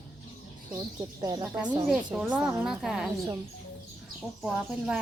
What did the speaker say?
078แล้วก็ มีเลขตัวรองเนาะค่ะ ท่านผู้ชม โอปอเพิ่นว่า